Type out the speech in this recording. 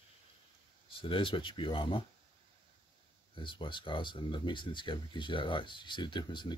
So there's Retributor Armour, there's White Scars, and mixing it together gives you that, like, you see the difference in the